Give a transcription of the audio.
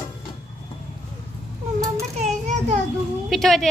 मम्मा, मैं कैसे दे दूँ? पिठो।